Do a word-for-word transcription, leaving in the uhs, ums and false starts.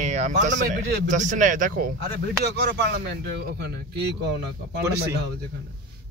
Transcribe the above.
আমি parliament video- চাচ্ছি না, দেখো। আরে ভিডিও করো পার্লামেন্ট ওখানে কি কও না কও, পার্লামেন্ট হাউস এখানে।